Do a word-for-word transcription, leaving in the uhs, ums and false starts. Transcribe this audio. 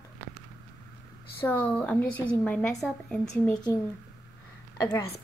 So I'm just using my mess up into making a grass.